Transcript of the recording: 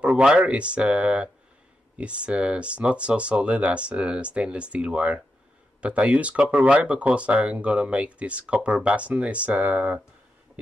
Wire is not so solid as stainless steel wire. But I use copper wire because I'm gonna make this copper basin is.